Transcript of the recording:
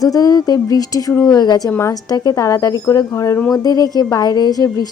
ধুতে ধুতে বৃষ্টি শুরু হয়ে গেছে। মাছটাকে তাড়াতাড়ি করে ঘরের মধ্যে রেখে বাইরে এসে বৃষ্টি।